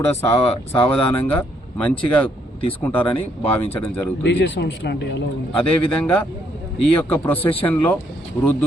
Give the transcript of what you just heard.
కూడా సావధానంగా మంచిగా తీసుకుంటారని భావించడం జరుగుతుంది. డీజే సౌండ్స్ లాంటివి అలా ఉంది. అదేవిధంగా ఈ యొక్క ప్రొసెషన్లో వృద్ధులు.